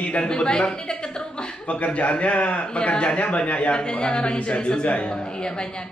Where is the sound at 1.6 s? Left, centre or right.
Left.